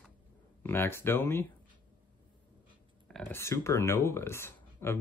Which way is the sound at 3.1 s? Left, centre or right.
Centre.